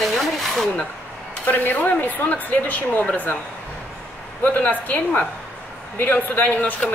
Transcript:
На нем рисунок. Формируем рисунок следующим образом. Вот у нас кельма. Берем сюда немножко.